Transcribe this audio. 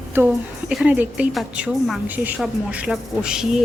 তো এখানে দেখতেই পাচ্ছ মাংসের সব মশলা কষিয়ে।